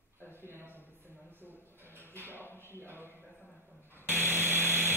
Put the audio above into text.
Also ich bin ja noch so ein bisschen noch nicht so sicher auf dem Ski, aber schon besser, mein Freund.